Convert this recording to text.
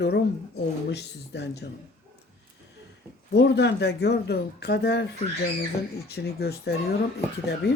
Yorum olmuş sizden canım. Buradan da gördüğüm kadar fincanınızın içini gösteriyorum. İkide bir.